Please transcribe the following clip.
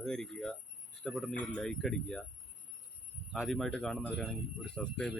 സഹകരിക്കുക. ഇഷ്ടപ്പെട്ടുണ്ടെങ്കിൽ ഒരു ലൈക്ക് അടിക്കുക. ആദ്യമായിട്ട് കാണുന്നവരാണെങ്കിൽ ഒരു സബ്സ്ക്രൈബ്.